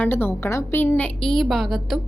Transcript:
നോക്കണം. പിന്നെ ഈ ഭാഗത്തും.